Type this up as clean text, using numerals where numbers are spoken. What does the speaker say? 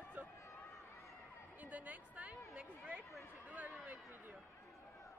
So in the next time, next break, when she do, I will make video.